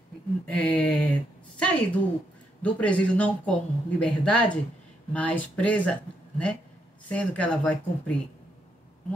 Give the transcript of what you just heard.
Sair do presídio não como liberdade, mas presa, né? Sendo que ela vai cumprir.